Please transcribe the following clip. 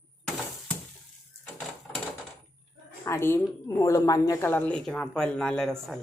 അടിയും മുകളും മഞ്ഞ കളറിലിരിക്കണം, അപ്പോൾ നല്ല രസമല്ലേ.